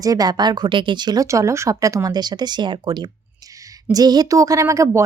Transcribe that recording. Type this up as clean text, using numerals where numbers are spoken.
যে ব্যাপার ঘটে গেছিলো, চলো সবটা তোমাদের সাথে শেয়ার করি। যেহেতু ওখানে আমাকে।